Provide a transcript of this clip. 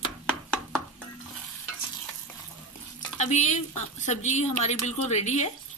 अब ये सब्जी हमारी बिल्कुल रेडी है।